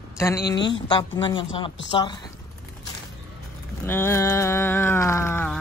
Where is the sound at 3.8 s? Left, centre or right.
Centre.